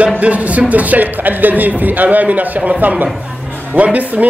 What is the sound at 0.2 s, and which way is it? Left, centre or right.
A man's voice, right.